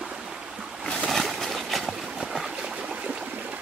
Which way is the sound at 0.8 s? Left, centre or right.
Centre.